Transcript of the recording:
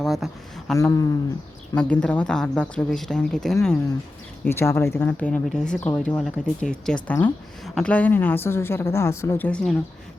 తర్వాత అన్నం మగ్గిన తర్వాత హాట్ బాక్స్లో వేసే టైంకి అయితే నేను ఈ చేపలు అయితే కనుక పైన పెట్టేసి కువైట్ వాళ్ళకైతే చేస్తాను. అట్లాగే నేను అస్సు చూశారు కదా, అస్సులో వచ్చేసి నేను.